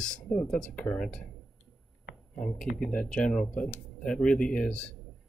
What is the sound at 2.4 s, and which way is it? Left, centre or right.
Speech, centre.